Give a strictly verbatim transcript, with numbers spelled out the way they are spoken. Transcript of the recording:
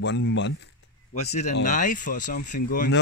One month. Was it a Oh. knife or something going? No.